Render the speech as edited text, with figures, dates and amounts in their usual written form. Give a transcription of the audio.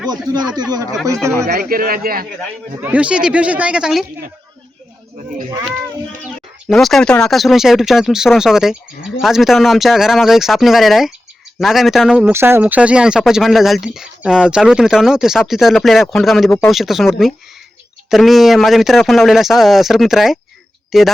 पिवशी, ती पिवशीच नाही का चांगली? नमस्कार मित्रांनो, आकाश सूर्यवंशी यूट्यूब चॅनल तुमचं सर्वांचं स्वागत आहे. आज मित्रांनो, आमच्या घरामागं एक साप निघालेला आहे, नागा. मित्रांनो, मुक्साची आणि सापाची भांडणं झाली, चालू होती मित्रांनो. ते साप तिथं लपलेला आहे खोंडकामध्ये, पाहू शकता समोर तुम्ही. तर मी माझ्या मित्राला फोन लावलेला आहे, सर्प मित्र आहे ते.